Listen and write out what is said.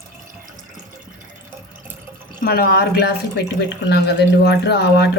మనం 6 గ్లాసులు పెట్టుకున్నాం కదండి వాటర్, ఆ వాటర్.